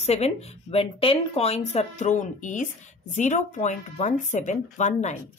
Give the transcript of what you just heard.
7 when 10 coins are thrown is 0.1719.